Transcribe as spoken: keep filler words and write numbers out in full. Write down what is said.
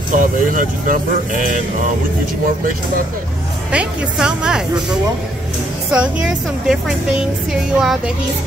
Call the eight hundred number, and um, we can get you more information about that. Thank you so much. You're so welcome. So here's some different things here, you all, that he's